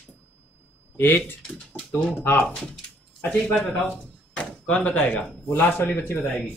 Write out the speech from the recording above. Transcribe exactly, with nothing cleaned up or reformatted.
Eight to half. अच्छा एक बात बताओ, कौन बताएगा? वो लास्ट वाली बच्ची बताएगी।